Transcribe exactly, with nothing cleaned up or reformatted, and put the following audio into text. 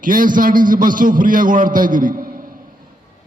K S R T C bus ಫ್ರೀಯಾಗಿ ಓಡಾಡ್ತಾ ಇದ್ದೀರಿ.